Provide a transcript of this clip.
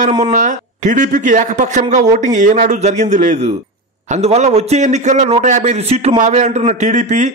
అనుమానమున్నా టీడీపీకి ఏకపక్షంగా ఓటింగ్ ఏనాడు జరిగింది లేదు. అందువల్ల వచ్చే ఎన్నికల్లో 155 సీట్లు మావే అంటున్న టీడీపీ.